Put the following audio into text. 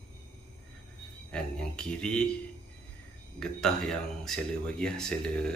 Dan yang kiri getah yang seller bagi lah, seller.